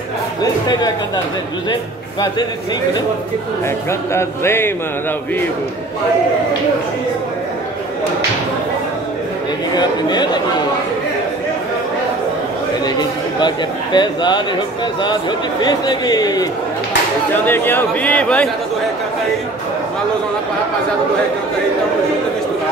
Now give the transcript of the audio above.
206 é Recanto das Emas, 200, 405, né? Recanto das Emas, ao vivo. Neguinho ganhou a primeira, neguinho. Neguinho esse combate é pesado, é jogo pesado, jogo difícil, neguinho. Esse é o neguinho ao vivo, hein? Do Recanto aí, uma alusão lá pra rapaziada do Recanto aí, tamo junto e misturado.